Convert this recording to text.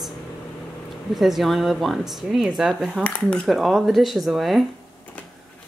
Because you only live once. Junie is up and helping me put all the dishes away.